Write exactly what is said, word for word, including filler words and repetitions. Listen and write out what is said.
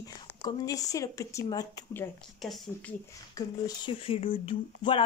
Vous connaissez le petit matou là qui casse ses pieds, que monsieur fait le doux. Voilà.